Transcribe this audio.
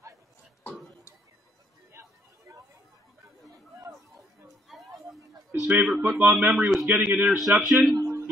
His favorite football memory was getting an interception.